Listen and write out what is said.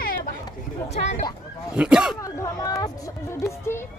Dharmaraj Yudhishthir.